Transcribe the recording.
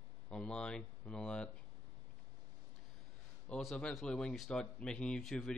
online and all that. Also, eventually when you start making YouTube videos,